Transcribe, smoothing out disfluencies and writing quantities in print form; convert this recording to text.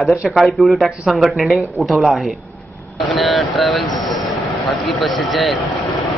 आदर्श काळी पिवळी टॅक्सी संघटनेने उठवला आहे. मागण्या ट्रॅव्हल्स खाजगी बसेस ज्या आहेत.